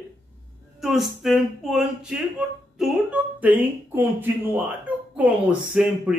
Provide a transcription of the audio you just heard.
Dos tempos antigos, tudo tem continuado como sempre.